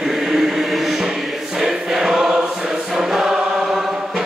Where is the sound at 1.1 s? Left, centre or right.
Centre.